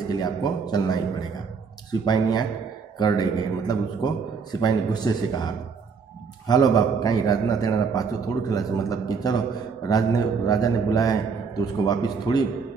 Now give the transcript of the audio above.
के लिए आपको चलना ही पड़ेगा। સિપાહીની આંખ કરડાઈ ગઈ, मतलब उसको सिपाही ने गुस्से से कहा, હાલો બાપ, કાંઈ રાજના તેડાના પાછું થોડું ઠેલાશે। मतलब कि चलो, राजा ने बुलाया है तो उसको वापस थोड़ी।